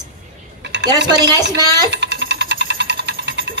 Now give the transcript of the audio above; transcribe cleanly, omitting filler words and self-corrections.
よろしくお願いします。